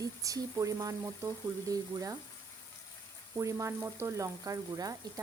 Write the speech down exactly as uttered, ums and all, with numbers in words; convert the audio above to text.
দিচ্ছি পরিমাণ মতো হলুদের গুঁড়া, পরিমাণ মতো লঙ্কার গুঁড়া। এটা।